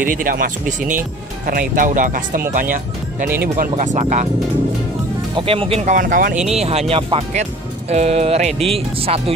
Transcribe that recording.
Tidak masuk di sini karena kita udah custom mukanya, dan ini bukan bekas laka. Oke, mungkin kawan-kawan ini hanya paket ready satu.